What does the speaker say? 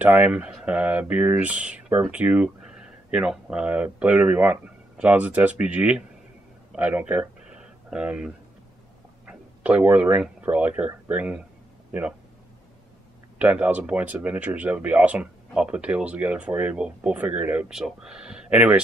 Time, beers, barbecue, you know, play whatever you want. As long as it's SBG, I don't care. Play War of the Ring for all I care. Bring, you know, 10,000 points of miniatures. That would be awesome. I'll put tables together for you. We'll figure it out. So, anyways.